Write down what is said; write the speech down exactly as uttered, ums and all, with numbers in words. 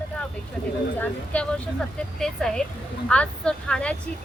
काय अपेक्षा ठेवायची? आज इतक्या वर्ष सत्तेत तेच आहेत. आज ठाण्याची.